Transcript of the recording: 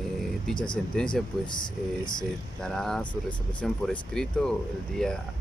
Dicha sentencia pues se dará su resolución por escrito el día